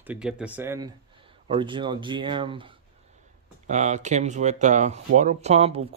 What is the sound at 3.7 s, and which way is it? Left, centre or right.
Speech, right.